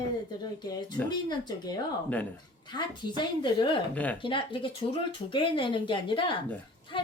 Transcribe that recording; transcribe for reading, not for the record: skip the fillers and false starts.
들은 이렇게 줄이 있는 쪽이에요. 네네. 다 디자인들을 그냥 이렇게 줄을 두 개 내는 게 아니라 다.